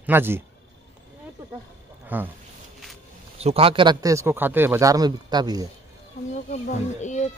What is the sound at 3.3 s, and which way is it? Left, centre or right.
Speech, right.